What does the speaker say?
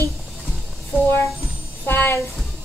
4, 5.